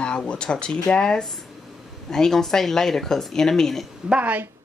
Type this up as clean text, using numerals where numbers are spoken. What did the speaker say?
I will talk to you guys. I ain't gonna say later because in a minute. Bye.